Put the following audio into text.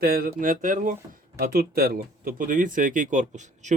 не терло, а тут терло. То подивіться, який корпус.